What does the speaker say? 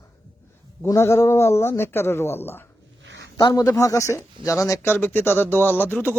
গুনাহগারেরও আল্লাহ, নেককারেরও আল্লাহ। তার মধ্যে ফাঁক আছে, যারা নেককার ব্যক্তি তাদের দোয়া আল্লাহ দ্রুত।